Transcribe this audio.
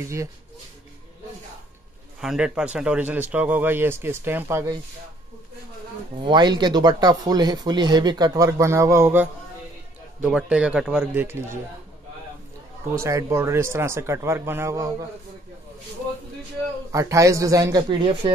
लीजिए, 100% original stock होगा। ये इसकी स्टैंप आ गई। वाइल के दुपट्टा fully heavy cutwork बना हुआ होगा। दुपट्टे का कटवर्क देख लीजिए, to side border इस तरह से कटवर्क बना हुआ होगा। 28 डिज़ाइन का PDF share.